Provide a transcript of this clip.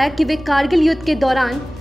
कि वे कारगिल युद्ध के दौरान।